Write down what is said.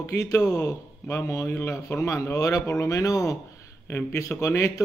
Poquito vamos a irla formando. Ahora por lo menos empiezo con esto.